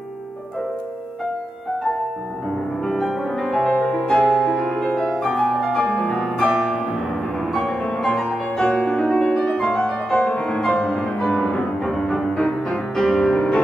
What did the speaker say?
(no speech)